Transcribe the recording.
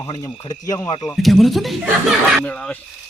હણી ખડચી આવું આટલો. ક્યાં બોલો તુને? મેળ આવે.